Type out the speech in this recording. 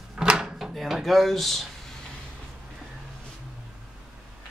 Down it goes.